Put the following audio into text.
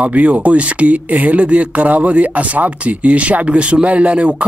Abiyo qoyskii, eheladii, qaraabadii, asxaabtii iyo shacbiga Somaliland ee uu.